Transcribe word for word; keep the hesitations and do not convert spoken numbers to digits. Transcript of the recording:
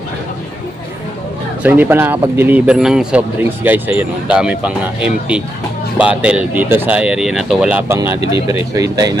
So hindi pa nakakapag-deliver ng soft drinks, guys. Ayun, ang dami pang ah, empty bottle dito sa area na to. Wala pang ah, delivery. So hintayin.